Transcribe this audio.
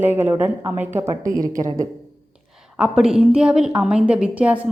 சிலைகளுடன் அமைக்கப்பட்டு இருக்கிறது. அப்படி இந்தியாவில் அமைந்த வித்தியாசம்.